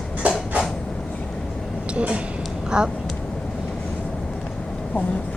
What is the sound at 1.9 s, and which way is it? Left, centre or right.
Speech, right.